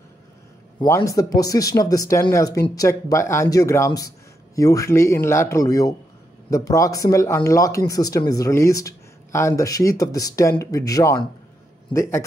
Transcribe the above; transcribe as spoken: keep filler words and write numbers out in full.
Once the position of the stent has been checked by angiograms, usually in lateral view, the proximal unlocking system is released and the sheath of the stent withdrawn. The